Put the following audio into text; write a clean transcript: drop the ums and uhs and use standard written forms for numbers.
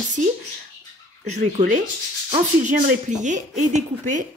Ici, je vais coller. Ensuite, je viendrai plier et découper.